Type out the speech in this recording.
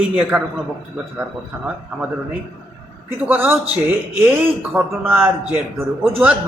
এই নিয়ে কারোর কোনো বক্তব্য থাকার কথা নয়, আমাদেরও নেই। কিন্তু কথা হচ্ছে, এই ঘটনার জের ধরে অজুহাত।